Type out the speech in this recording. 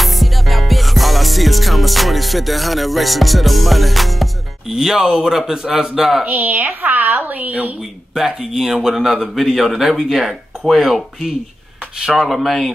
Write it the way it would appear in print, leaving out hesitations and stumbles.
All I see is commas 20, 50, 100, racing to the money. Yo, what up? It's us, Dot. And Holly. And we back again with another video. Today we got Quell P, Charlamagne.